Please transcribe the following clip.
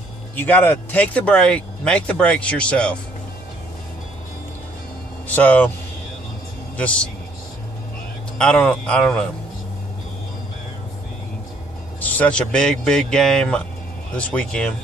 You got to take the break, make the breaks yourself. So, just, I don't know. Such a big, big game this weekend.